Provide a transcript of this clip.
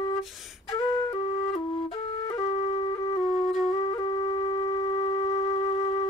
(no speech)